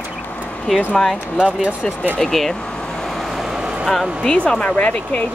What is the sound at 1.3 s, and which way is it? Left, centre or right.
Speech, centre.